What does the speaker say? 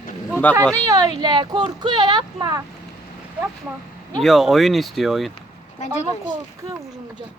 Bak bak. Utanıyor öyle. Korkuyor, yapma. Yapma. Yo, oyun istiyor oyun. Ama Bence de öyle. korkuyor vurunca.